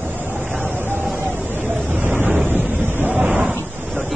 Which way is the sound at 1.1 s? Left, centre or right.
Right.